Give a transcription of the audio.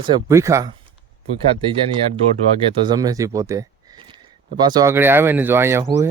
છે ભૂખા ભૂખા થઈ જાય ને યાર, 1:30 વાગે તો જમે છે પોતે. પાછો આગળ આવે ને જો અહીંયા હું.